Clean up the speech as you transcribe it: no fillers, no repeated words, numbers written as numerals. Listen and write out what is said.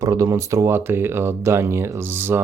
Продемонструвати дані за.